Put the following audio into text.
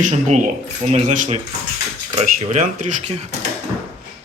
Було. Бо ми знайшли кращий варіант трішки.